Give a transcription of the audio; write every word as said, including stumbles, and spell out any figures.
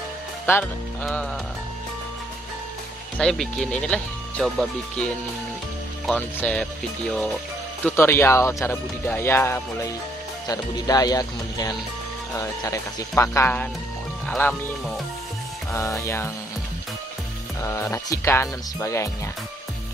Ntar uh, saya bikin inilah, coba bikin konsep video tutorial cara budidaya, mulai cara budidaya, kemudian e, cara kasih pakan, mau yang alami, mau e, yang e, racikan dan sebagainya.